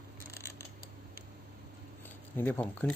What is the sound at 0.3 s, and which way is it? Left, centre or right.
Scissors, centre.